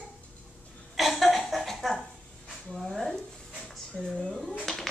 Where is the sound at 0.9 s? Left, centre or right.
Centre.